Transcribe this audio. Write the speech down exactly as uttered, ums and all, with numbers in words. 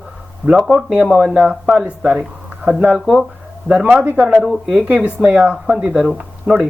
ಬ್ಲಾಕೌಟ್ ನಿಯಮವನ್ನು ಪಾಲಿಸ್ತಾರೆ. ಹದಿನಾಲ್ಕು, ಧರ್ಮಾಧಿಕರಣರು ಏಕೆ ವಿಸ್ಮಯ ಹೊಂದಿದರು? ನೋಡಿ.